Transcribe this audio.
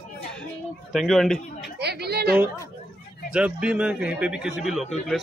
Thank you aunty. तो जब भी मैं कहीं पे भी किसी भी लोकल प्लेस।